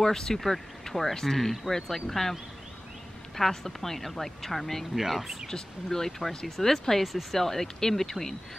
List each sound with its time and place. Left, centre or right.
0.0 s speech: centre
3.3 s speech: centre
4.9 s speech: centre
5.5 s speech: centre